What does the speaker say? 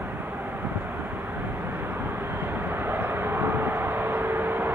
(no speech)